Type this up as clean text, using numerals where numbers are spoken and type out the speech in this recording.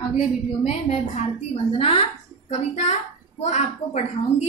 अगले वीडियो में मैं भारती वंदना कविता को आपको पढ़ाऊंगी।